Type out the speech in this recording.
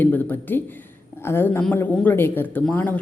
என்பது பற்றி, அதாவது உங்களுடைய கருத்து, மாணவர்.